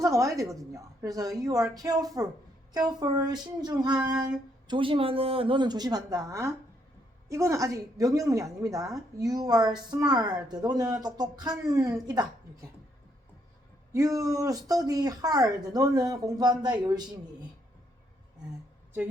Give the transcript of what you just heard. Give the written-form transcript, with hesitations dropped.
와야 되거든요. 그래서 you are careful, careful 신중한, 조심하는, 너는 조심한다. 이거는 아직 명령문이 아닙니다. You are smart. 너는 똑똑한 이다. 이렇게. You study hard. 너는 공부한다 열심히. 예.